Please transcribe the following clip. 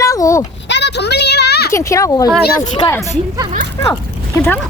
피라고. 야, 너 덤블링 해봐. 니캠 피라고 빨리. 아, 난 집 가야지. 괜찮아? 어, 괜찮아.